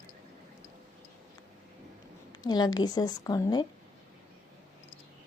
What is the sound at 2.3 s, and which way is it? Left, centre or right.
A woman's voice, centre.